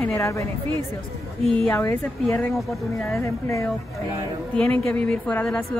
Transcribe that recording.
Generar beneficios y a veces pierden oportunidades de empleo, tienen que vivir fuera de la ciudad.